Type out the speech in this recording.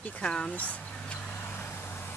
He comes.